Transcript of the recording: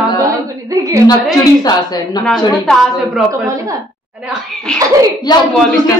नकचड़ी सास है, नकचड़ी सास है प्रॉपर। अरे यार दूसरे।